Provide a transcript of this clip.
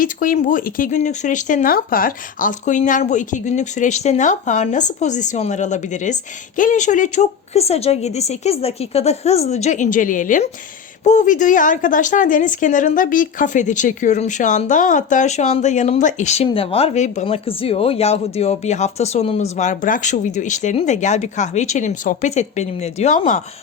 Bitcoin bu 2 günlük süreçte ne yapar? Altcoin'ler bu 2 günlük süreçte ne yapar? Nasıl pozisyonlar alabiliriz? Gelin şöyle çok kısaca 7-8 dakikada hızlıca inceleyelim. Bu videoyu arkadaşlar deniz kenarında bir kafede çekiyorum şu anda. Hatta şu anda yanımda eşim de var ve bana kızıyor. Yahu diyor, bir hafta sonumuz var, bırak şu video işlerini de gel bir kahve içelim, sohbet et benimle diyor ama